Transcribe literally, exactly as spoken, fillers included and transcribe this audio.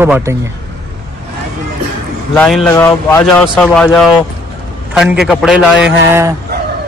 बांटेंगे। लाइन लगाओ, आ जाओ सब आ जाओ, ठंड के कपड़े लाए हैं।